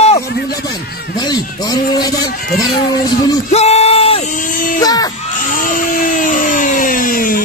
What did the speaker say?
Nomor 8 kembali nomor 8 kepada nomor 10.